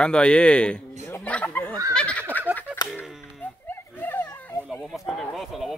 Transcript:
Allí. La voz más tenebrosa, la voz.